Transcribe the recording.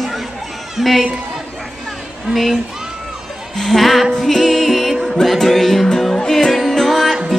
Make me happy, whether you know it or not. We